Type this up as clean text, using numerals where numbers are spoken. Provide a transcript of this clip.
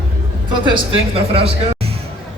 To też piękna fraszka.